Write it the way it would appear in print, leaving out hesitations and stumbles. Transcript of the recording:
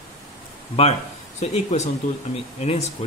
bar. So এই ইকুৱেশ্যনটো আমি arrange.